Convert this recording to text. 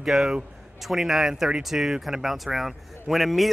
Go 29, 32, kind of bounce around. Went immediately.